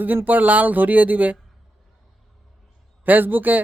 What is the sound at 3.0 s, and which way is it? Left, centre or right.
Speech, right.